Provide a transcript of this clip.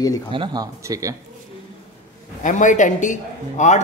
ये लिखा है ना, हाँ ठीक है। MI 10T 8।